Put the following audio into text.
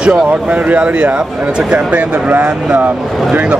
Augmented reality app, and it's a campaign that ran during the